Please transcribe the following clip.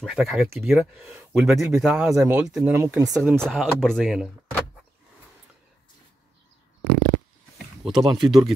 محتاج حاجات كبيرة. والبديل بتاعها زي ما قلت ان أنا ممكن استخدم مساحة أكبر زي هنا. وطبعا في درج.